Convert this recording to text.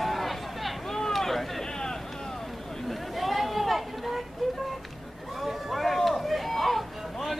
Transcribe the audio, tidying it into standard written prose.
Right. Get back, get back, get back, get back.